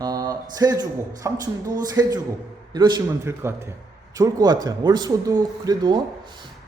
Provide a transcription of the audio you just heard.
세 주고 3층도 세 주고 이러시면 될 것 같아요. 좋을 것 같아요. 월소득 그래도.